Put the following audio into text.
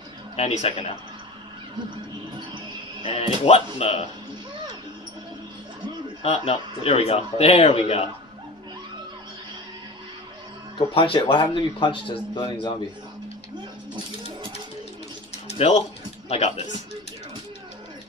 Any second now. And what the? No. There we go. There we go. Go punch it. What happens if you punch this burning zombie? Bill, I got this.